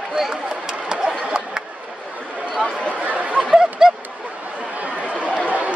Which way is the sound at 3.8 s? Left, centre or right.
Centre.